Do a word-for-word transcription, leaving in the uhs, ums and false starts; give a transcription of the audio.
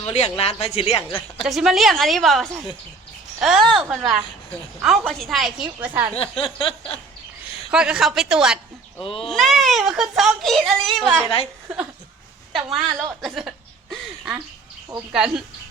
บ่เลี้ยงร้านไปสิเลี้ยงซะ จะสิมาเลี้ยงอันนี้บ่ว่าซั่นเออเพิ่นว่า เอ้าขอยสิถ่ายคลิปว่าซั่น ข้อยก็เข้าไปตรวจ โอ้ นี่มันขึ้นสองขีดอะไรว่ะ ไปไหน จังมาโลด อ่ะโฮมกัน